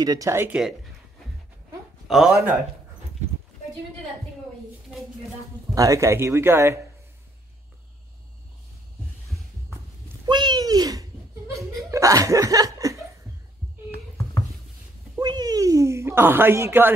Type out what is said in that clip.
To take it. Oh no. Wait, do you want to do that thing where we make you go back and forth? Okay, here we go. Whee! Whee! Oh, you got